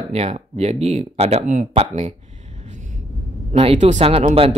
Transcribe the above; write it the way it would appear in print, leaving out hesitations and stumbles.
Jadi ada 4 nih. Nah, itu sangat membantu.